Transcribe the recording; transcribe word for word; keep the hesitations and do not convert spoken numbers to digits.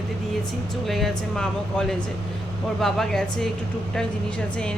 দিয়েছি, চলে গেছে মামও কলেজে। ওর বাবা গেছে একটু টুকটাক জিনিস আছে।